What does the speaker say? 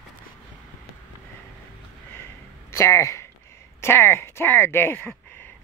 Tired, Dave.